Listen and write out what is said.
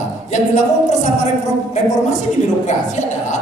Yang dilakukan bersama reformasi di birokrasi adalah